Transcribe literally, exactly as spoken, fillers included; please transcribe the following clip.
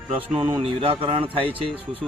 પ્રશ્નોનું નિરાકરણ થાય છે, શું શું.